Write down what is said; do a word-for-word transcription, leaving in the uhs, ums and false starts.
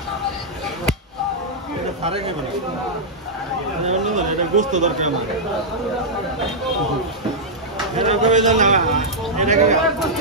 এটা সারে খাবে না, এটা গোস্ত দরকার আমার। এটা কবে না, এটা।